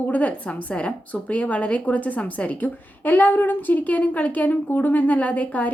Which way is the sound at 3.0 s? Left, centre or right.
Left.